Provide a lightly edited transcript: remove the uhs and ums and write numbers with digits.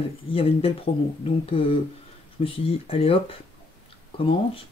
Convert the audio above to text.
Il y avait une belle promo. Donc je me suis dit, allez hop, commence.